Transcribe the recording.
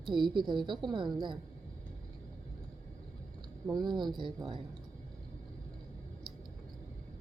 입이 되게 조그마한데 먹는 건 되게 좋아해요.